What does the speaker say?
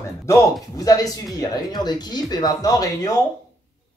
Donc, vous avez suivi réunion d'équipe et maintenant réunion.